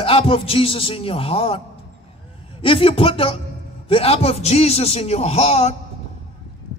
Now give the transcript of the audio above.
App of Jesus in your heart. If you put the app of Jesus in your heart,